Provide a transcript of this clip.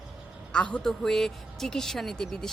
আহত হয়ে চিকিৎসা নিতে বিদেশে।